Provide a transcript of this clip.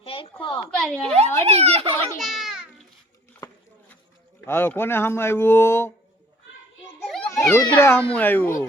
હાલો, કોને સામે આવ્યું? રુદ્ર સામું આવ્યું.